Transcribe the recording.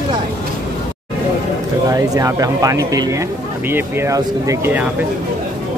तो गाइस यहाँ पे हम पानी पी लिए हैं, अभी ये पी रहा है उसको देखिए यहाँ पे।